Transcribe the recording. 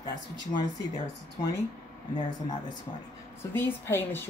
That's what you want to see. There's a 20 and there's another 20. So these payments you